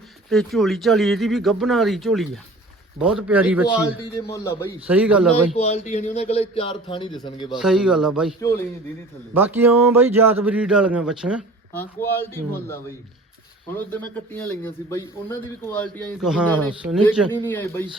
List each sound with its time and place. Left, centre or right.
0.3 s speech: centre
4.3 s a man's voice: centre
4.9 s speech: centre
5.5 s a man's voice: left
7.6 s speech: centre
8.4 s a man's voice: centre
9.3 s speech: centre